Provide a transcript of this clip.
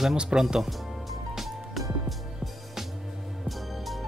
Vemos pronto.